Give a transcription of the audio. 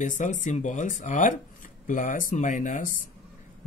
Special symbols are plus, minus,